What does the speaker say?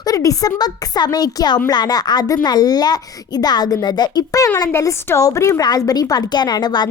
ഒരു ഡിസംബർ സമയമൊക്കെ ആകുമ്പോഴാണ് അത് നല്ല ഇതാകുന്നത്. ഇപ്പം ഞങ്ങൾ എന്തായാലും സ്ട്രോബെറിയും റാസ്ബെറിയും പറിക്കാനാണ്.